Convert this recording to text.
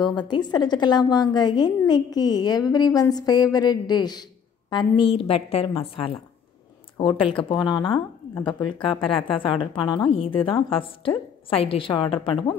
கோமதி தெரிஞ்சுக்கலாம் வாங்க. இன்னைக்கு everyone's favourite dish paneer butter masala. ஹோட்டலுக்கு போனோன்னா நம்ம புல்கா பராத்தாஸ் ஆர்டர் பண்ணோன்னா இதுதான் ஃபஸ்ட்டு சைட் டிஷ்ஷாக ஆர்டர் பண்ணுவோம்.